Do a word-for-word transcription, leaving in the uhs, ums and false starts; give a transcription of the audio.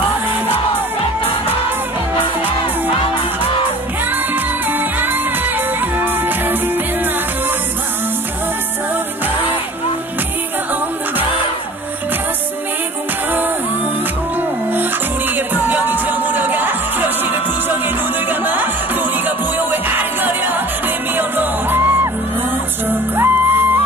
우리의 풍경이 저물어가 현실을 부정해 눈을 감아. 돈이가 보여 왜 아른거려. Leave me alone.